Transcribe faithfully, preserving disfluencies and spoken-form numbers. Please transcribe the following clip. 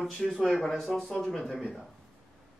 취소에 관해서 써주면 됩니다.